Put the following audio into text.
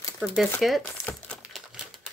For biscuits.